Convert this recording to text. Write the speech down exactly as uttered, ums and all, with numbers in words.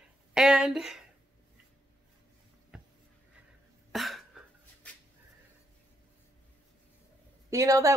And you know that